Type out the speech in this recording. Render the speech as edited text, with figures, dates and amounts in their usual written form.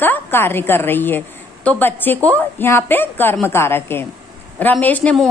का कार्य कर रही है, तो बच्चे को यहाँ पे कर्म कारक है। रमेश ने।